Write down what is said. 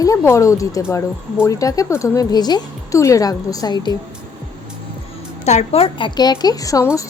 বড়ও দিতে পারো। বড়িটাকে প্রথমে ভেজে তুলে রাখবো সাইডে। তারপর একে একে সমস্ত।